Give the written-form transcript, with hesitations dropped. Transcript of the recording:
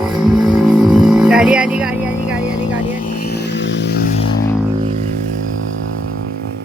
गाडी आली, गाडी आली, गाडी आली, गाडी आली.